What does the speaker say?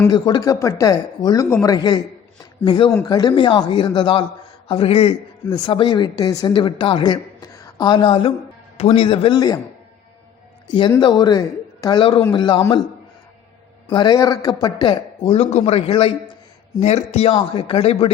அங்கு கொடுக்கப்பட்ட ஒழுங்குமுறைகள் மிகவும் கடுமையாக இருந்ததால் அவர்கள் இந்த சபையை விட்டு சென்று விட்டார்கள். ஆனாலும் புனித வில்லியம் எந்த ஒரு தளர்வும் இல்லாமல் வரையறுக்கப்பட்ட ஒழுங்குமுறைகளை நேர்த்தியாக.